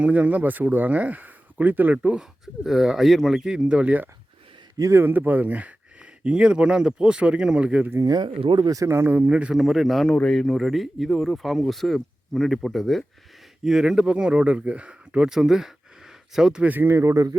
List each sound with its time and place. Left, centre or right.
0.0 s speech: right
2.6 s speech: centre
3.4 s speech: centre
4.8 s a man's voice: right
5.0 s speech: right
8.6 s speech: right
8.9 s speech: right
9.1 s speech: right
9.6 s speech: centre
10.6 s speech: centre
13.7 s speech: centre
16.8 s speech: right